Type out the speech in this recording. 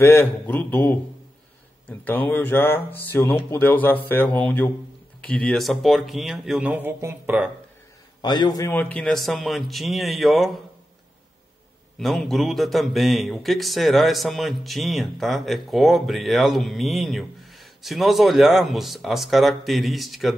Ferro, grudou. Então eu já, se eu não puder usar ferro onde eu queria essa porquinha, eu não vou comprar. Aí eu venho aqui nessa mantinha e ó, não gruda também. O que que será essa mantinha, tá? É cobre? É alumínio? Se nós olharmos as características